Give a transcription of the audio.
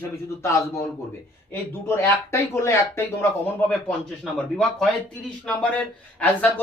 হিসাবে শুধু তাজমহল করবে। এই দুটোর একটাই করলে একটাই তোমরা কমন পাবে 50 নাম্বার। বিভাগ ক্ষয়ের 30 নাম্বারের অ্যান্সার।